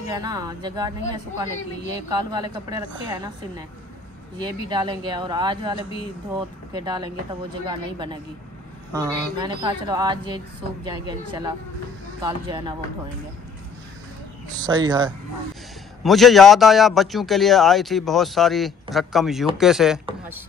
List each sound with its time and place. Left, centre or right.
0.0 s a woman's voice: centre
14.6 s a woman's voice: centre
16.0 s a man's voice: centre